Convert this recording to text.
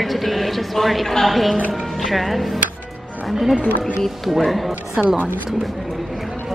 Today, I just wore a pink dress. So I'm gonna do a tour, salon tour.